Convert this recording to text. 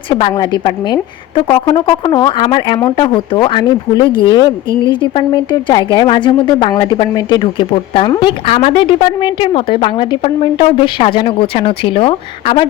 হচ্ছে বাংলা ডিপার্টমেন্ট। তো কখনো কখনো আমার এমনটা হতো, আমি ভুলে গিয়ে ইংলিশ ডিপার্টমেন্টের জায়গায় মাঝে মধ্যে বাংলা ডিপার্টমেন্টে ঢুকে পড়তাম। ঠিক আমাদের ডিপার্টমেন্টের মতোই বাংলা ডিপার্টমেন্টটাও বেশ সাজানো গোছানো ছিল। আবার।